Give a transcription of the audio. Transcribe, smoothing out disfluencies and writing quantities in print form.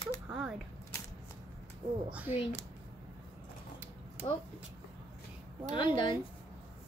So hard. Ooh. Green. Oh, I'm done.